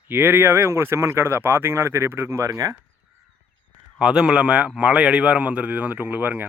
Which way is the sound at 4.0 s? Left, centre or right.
Centre.